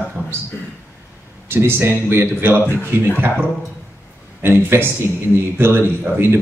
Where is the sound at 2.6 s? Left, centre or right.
Left.